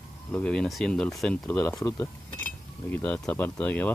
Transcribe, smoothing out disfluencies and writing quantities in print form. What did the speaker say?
Lo que viene siendo el centro de la fruta. Le he quitado esta parte de aquí abajo.